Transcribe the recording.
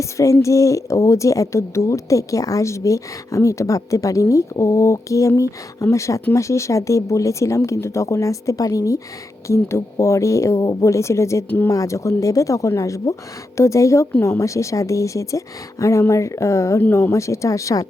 Friend যে ও যে এত দূর থেকে আসবে আমি এটা ভাবতে পারিনি। ওকে আমি আমার 7 মাসের সাথে বলেছিলাম, কিন্তু তখন আসতে পারিনি। কিন্তু পরে ও বলেছিল যে মা যখন দেবে তখন আসবো। তো যাই হোক, 9 মাসের সাধে এসেছে। আর আমার 9 মাসে 7।